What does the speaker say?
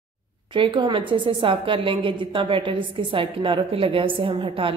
Tray को हम अच्छे से साफ कर लेंगे। जितना बैटर इसके साइड किनारों पे लगा है उसे हम हटा।